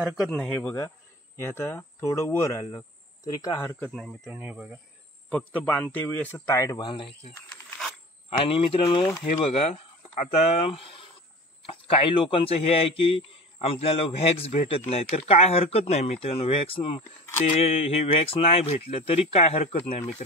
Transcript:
हरकत नाही. हे बघा, हे आता थोडं वर आलं तरी काय हरकत नाही मित्रांनो. हे बघा, फक्त बांधते वेळी असं टाईट बांधायचं. आणि मित्रांनो हे बघा, आता काही लोकांचं हे आहे की आपल्याला व्हॅक्स भेटत नाही, तर काय हरकत नाही मित्रांनो. व्हॅक्स ते हे व्हॅक्स नाही भेटलं तरी काय हरकत नाही मित्रांनो.